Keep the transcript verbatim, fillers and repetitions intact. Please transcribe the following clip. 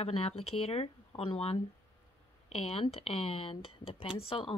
Have an applicator on one end and the pencil on.